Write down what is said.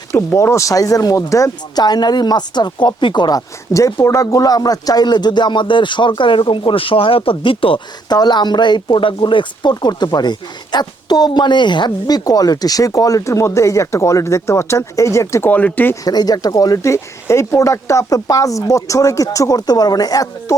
একটু বড় সাইজের মধ্যে চায়নারি মাস্টার কপি করা, যে প্রোডাক্টগুলো আমরা চাইলে যদি আমাদের সরকার এরকম কোনো সহায়তা দিত তাহলে আমরা এই প্রোডাক্টগুলো এক্সপোর্ট করতে পারি। এত মানে হ্যাভি কোয়ালিটি, সেই কোয়ালিটির মধ্যে এই যে একটা কোয়ালিটি দেখতে পাচ্ছেন, এই যে একটি কোয়ালিটি, এই যে একটা কোয়ালিটি, এই প্রোডাক্টটা আপনি 5 বছরে কিচ্ছু করতে পারবেন না, এত।